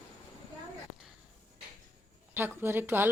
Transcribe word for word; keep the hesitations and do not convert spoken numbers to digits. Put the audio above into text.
ঠাকুর ঘরে একটু আলো।